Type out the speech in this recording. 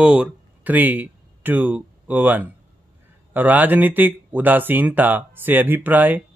4, 3, 2, 1। राजनीतिक उदासीनता से अभिप्राय।